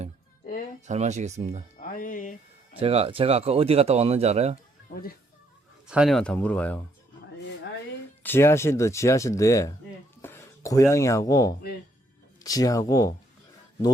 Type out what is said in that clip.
예. 잘 마시겠습니다. 아, 예, 예. 제가 아까 어디 갔다 왔는지 알아요? 어디? 사장님한테 물어봐요. 아, 예, 아, 예. 지하실드에 예. 고양이하고 예. 쥐하고.